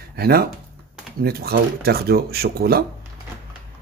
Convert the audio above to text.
هنا ملي تبقاو تاخذوا الشوكولا.